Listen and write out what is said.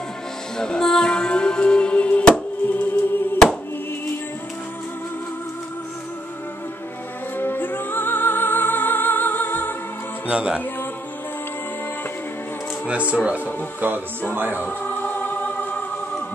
Smell that. Smell that. When I saw it, I thought, oh god, this is all my old.